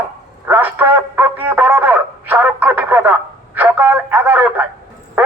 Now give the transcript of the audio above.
রাষ্ট্রপতি বরাবর স্মারকলিপি প্রদান সকাল 11টায়।